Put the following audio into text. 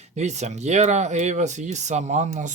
Дивіться, Єра, Ейвас, Іса, Маннас.